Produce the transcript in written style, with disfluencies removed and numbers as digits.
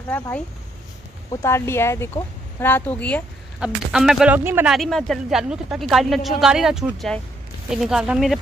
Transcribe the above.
रहा है भाई, उतार लिया है, देखो रात हो गई है। अब मैं ब्लॉग नहीं बना रही, मैं जल्दी जा रही हूँ ताकि गाड़ी ना छूट जाए। ये निकाल रहा मेरे।